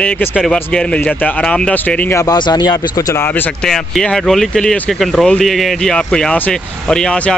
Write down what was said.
एक इसका reverse gear मिल जाता है। आरामदा स्टीयरिंग है, आसानी आप इसको चला भी सकते हैं। ये हाइड्रोलिक के लिए इसके कंट्रोल दिए गए हैं जी आपको यहाँ से, और यहाँ से।